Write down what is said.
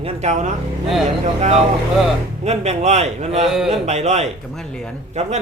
เงินเก่าเนาะเงินเหรียญเก่า เออ ๆเงินแบงค์ร้อยแมันว่าเงินใบร้อย กับเงินเหรียญ กับเงิน